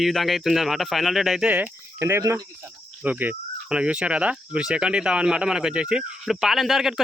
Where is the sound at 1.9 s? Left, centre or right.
Right.